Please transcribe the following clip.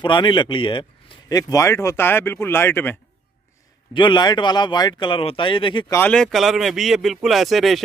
पुरानी लकड़ी है। एक वाइट होता है बिल्कुल लाइट में, जो लाइट वाला वाइट कलर होता है, ये देखिए काले कलर में भी ये बिल्कुल ऐसे रेशे।